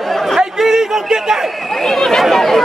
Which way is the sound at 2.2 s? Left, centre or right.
Centre.